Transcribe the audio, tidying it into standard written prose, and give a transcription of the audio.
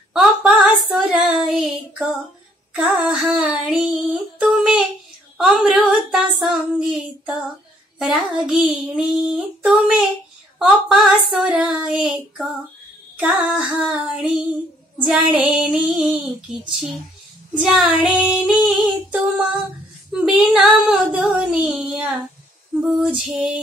ଅପାସୋରା ଏକ କାହାଣୀ, ତୁମେ ଅମୃତ ସଙ୍ଗୀତ ରାଗିଣୀ, ତୁମେ ଅପାସୋରା ଏକ କାହାଣୀ। ଜାଣେନି କିଛି ଜାଣେନି ତୁମ ବିନା ମୁଁ ଦୁନିଆ ବୁଝେ।